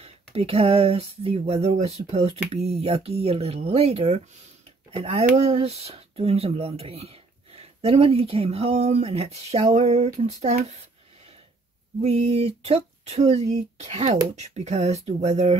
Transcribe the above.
because the weather was supposed to be yucky a little later, and I was doing some laundry. Then when he came home and had showered and stuff, we took to the couch because the weather